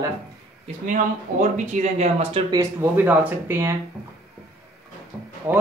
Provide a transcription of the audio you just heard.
इसमें हम और भी चीज़ें जो है मस्टर्ड पेस्ट वो भी डाल सकते हैं। और।